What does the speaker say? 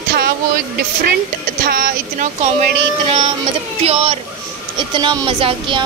था वो एक डिफरेंट था, इतना कॉमेडी, इतना मतलब प्योर, इतना मजाकिया।